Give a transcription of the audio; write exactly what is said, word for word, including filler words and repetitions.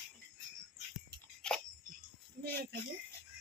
তুমি খাবো।